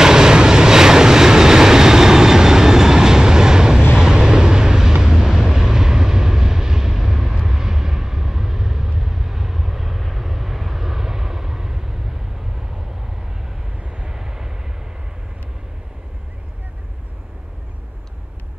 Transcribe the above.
(no speech)